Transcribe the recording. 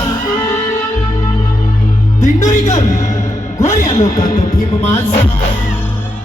दिंडोरीकर, गोऱ्या लोकात भीम माझा.